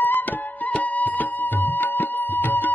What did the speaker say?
(no speech)